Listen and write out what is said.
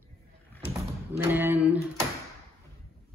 Linen.